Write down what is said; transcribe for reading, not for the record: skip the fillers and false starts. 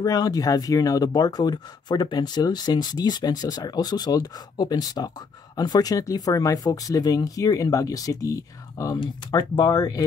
Around, you have here now the barcode for the pencil, since these pencils are also sold open stock. Unfortunately for my folks living here in Baguio City, Artbar